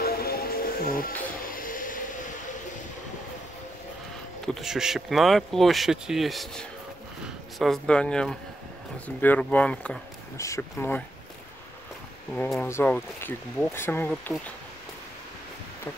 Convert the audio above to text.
Вот. Тут еще Щепная площадь есть со зданием Сбербанка Щепной. Вон, зал кикбоксинга тут.